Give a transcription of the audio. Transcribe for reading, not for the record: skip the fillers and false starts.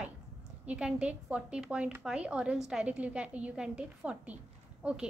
You can take 40.5 or else directly you can take 40. Okay.